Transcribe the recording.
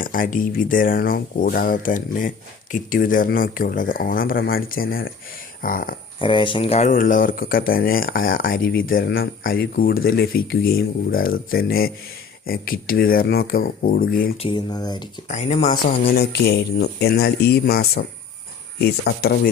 അരി വിതരണവും കൂടാതെ തന്നെ കിറ്റ് വിതരണമൊക്കെ ഉള്ളത്. ഓണം പ്രമാണിച്ച് തന്നെ റേഷൻ കാർഡ് ഉള്ളവർക്കൊക്കെ തന്നെ അരി വിതരണം, അരി കൂടുതൽ ലഭിക്കുകയും കൂടാതെ തന്നെ കിറ്റ് വിതരണമൊക്കെ കൂടുകയും ചെയ്യുന്നതായിരിക്കും. കഴിഞ്ഞ മാസം അങ്ങനെയൊക്കെയായിരുന്നു. എന്നാൽ ഈ മാസം അത്ര.